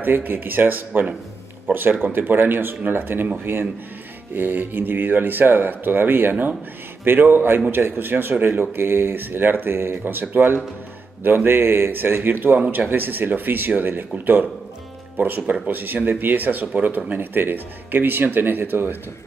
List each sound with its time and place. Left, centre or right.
0.0 s speech: right